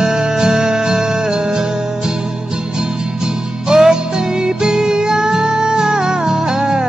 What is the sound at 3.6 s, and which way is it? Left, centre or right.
Music, right.